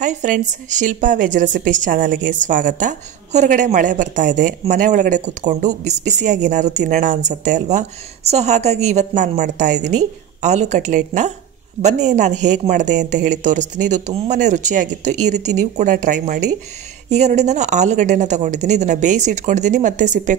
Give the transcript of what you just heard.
Hi friends, Shilpa veg recipes ಚಾನಲ್ಗೆ ಸ್ವಾಗತ. ಹೊರಗಡೆ ಮಳೆ ಬರ್ತಾ ಇದೆ, ಮನೆ ಒಳಗಡೆ ಕೂತ್ಕೊಂಡು ಬಿಸಿ ಬಿಸಿಯಾಗಿ ಏನಾದ್ರು ತಿನ್ನೋಣ ಅನಿಸುತ್ತೆ ಅಲ್ವಾ? ಸೊ ಹಾಗಾಗಿ ಇವತ್ತು ನಾನು ಮಾಡ್ತಾ ಇದ್ದೀನಿ ಆಲೂ ಕಟ್ಲೆಟ್ನ. ಬನ್ನಿ ನಾನು ಹೇಗೆ ಮಾಡಿದೆ ಅಂತ ಹೇಳಿ ತೋರಿಸ್ತೀನಿ. ಇದು ತುಂಬಾ ರುಚಿಯಾಗಿತ್ತು. ಈ ರೀತಿ ನೀವು ಕೂಡ ಟ್ರೈ ಮಾಡಿ. ಈಗ ನೋಡಿ, ನಾನು ಆಲೂಗಡ್ಡೆನ ತೊಗೊಂಡಿದ್ದೀನಿ, ಇದನ್ನು ಬೇಯಿಸಿ ಇಟ್ಕೊಂಡಿದ್ದೀನಿ ಮತ್ತು ಸಿಪ್ಪೆ